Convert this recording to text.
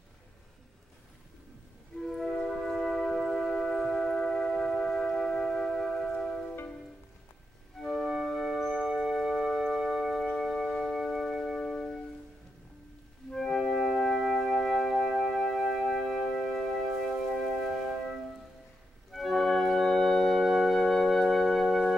(no speech)